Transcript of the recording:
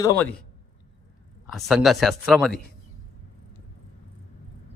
అది, అసంగ శస్త్రం అది.